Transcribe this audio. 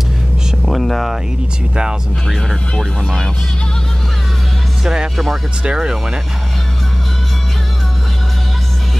Showing 82,341 miles. It's got an aftermarket stereo in it.